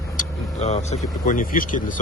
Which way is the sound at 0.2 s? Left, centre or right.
Left.